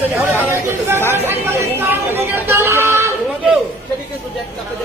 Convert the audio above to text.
সেটি কিন্তু।